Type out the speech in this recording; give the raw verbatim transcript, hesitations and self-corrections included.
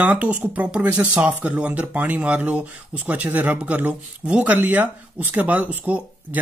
या तो उसको प्रॉपर वे से साफ कर लो, अंदर पानी मार लो, उसको अच्छे से रब कर लो, वो कर लिया। उसके बाद उसको।